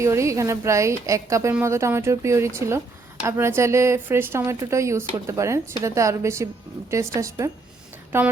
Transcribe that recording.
Puree, এখানে প্রায় 1 কাপের মতো টমেটোর পিউরি ছিল। আপনারা চাইলে ফ্রেশ টমেটোটা ইউজ করতে পারেন, সেটাতে আরও বেশি টেস্ট আসবে।